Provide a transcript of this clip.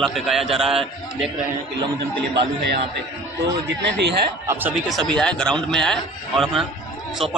फेंकाया जा रहा है। देख रहे हैं कि लॉन्ग जंप के लिए बालू है यहाँ पे। तो जितने भी है आप सभी के सभी आए, ग्राउंड में आए और अपना 100।